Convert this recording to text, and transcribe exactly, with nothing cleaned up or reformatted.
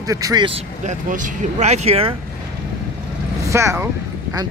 The trees that was right here fell. And